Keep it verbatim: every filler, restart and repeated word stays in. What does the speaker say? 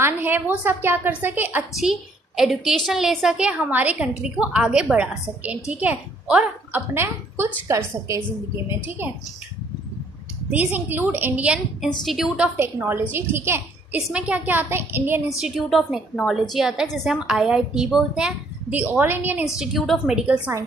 है वो सब क्या कर सके, अच्छी एजुकेशन ले सके, हमारे कंट्री को आगे बढ़ा सकें, ठीक है, और अपना कुछ कर सके ज़िंदगी में, ठीक है। These include Indian Institute of Technology, ठीक है। इसमें क्या क्या आता है, Indian institute of technology आता है जिसे हम आई I T बोलते हैं, the All Indian Institute of Medical Science.